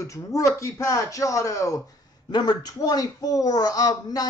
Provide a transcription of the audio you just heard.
Rookie patch auto, number 24 of